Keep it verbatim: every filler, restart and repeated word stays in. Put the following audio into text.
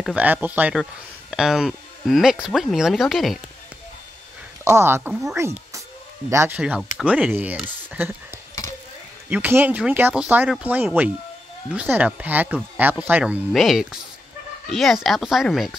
Of apple cider um, mix with me. Let me go get it. Aw, oh, great. That'll show you how good it is. You can't drink apple cider plain. Wait, you said a pack of apple cider mix? Yes, apple cider mix.